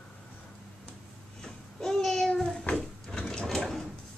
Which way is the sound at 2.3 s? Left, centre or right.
Centre.